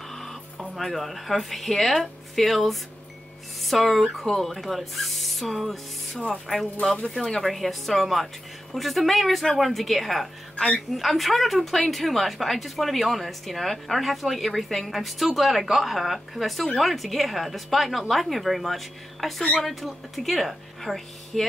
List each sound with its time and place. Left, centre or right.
0.1 s a sound: centre
0.6 s speech: centre
10.5 s music: left
10.9 s speech: centre